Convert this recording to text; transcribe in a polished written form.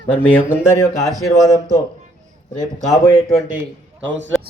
మరి మీ అందరి యొక్క ఆశీర్వాదంతో రేపు కాబోయేటువంటి కౌన్సిలర్.